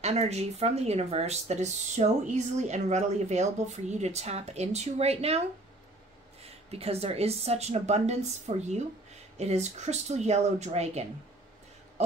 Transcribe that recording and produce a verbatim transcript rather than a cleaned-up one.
Energy from the universe that is so easily and readily available for you to tap into right now, because there is such an abundance for you. It is Crystal Yellow Dragon.